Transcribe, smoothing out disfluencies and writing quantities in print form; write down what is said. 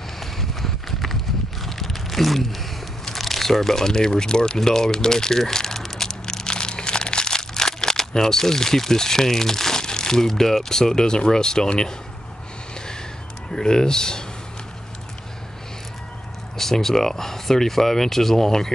Sorry about my neighbor's barking dogs back here. Now it says to keep this chain lubed up so it doesn't rust on you. Here it is. This thing's about 35 inches long.